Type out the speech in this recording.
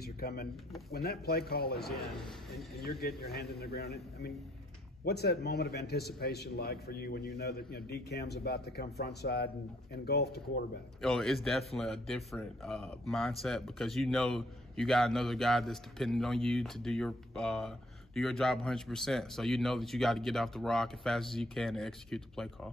Are coming. When that play call is in and you're getting your hand in the ground, I mean, what's that moment of anticipation like for you when you know that DCAM's about to come front side and engulf the quarterback? Oh, it's definitely a different mindset because you know you got another guy that's dependent on you to do your job 100%. So you know that you got to get off the rock as fast as you can and execute the play call.